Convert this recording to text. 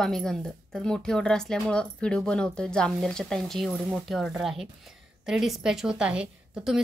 स्वामीगंध. तर मोठी ऑर्डर असल्यामुळं व्हिडिओ बनवतोय. जामनेरच्या त्यांची एवढी मोठी ऑर्डर आहे, तरी डिस्पॅच होत आहे. तर तुम्ही.